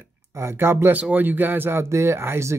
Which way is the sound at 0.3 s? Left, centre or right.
Right.